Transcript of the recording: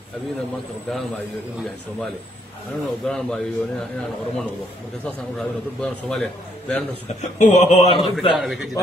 Abiyna maanta ogolaan maayo inuu yahay Soomaali, aniguna ogolaan maayo inaan Oromo noqdo. Marka saasaan u raadino dad badan oo Soomaaliya bay arrintaas Afrikaana bay ka jirtaa.